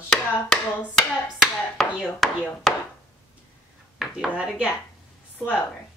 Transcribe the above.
Shuffle, step, step, heel, heel, heel. We'll do that again, slower.